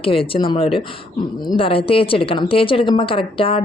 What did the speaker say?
വെച്ച് നമ്മളൊരു എന്താ പറയുക തേച്ചെടുക്കണം. തേച്ചെടുക്കുമ്പോൾ കറക്റ്റ് ആ.